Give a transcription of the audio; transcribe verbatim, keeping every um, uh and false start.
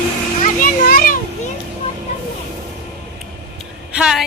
Hi.